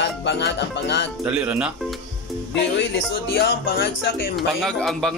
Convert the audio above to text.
Bangag ang pangag. Dali ra na. Di uy, lisod diya ang pangag sa kay Pangag ang bangag.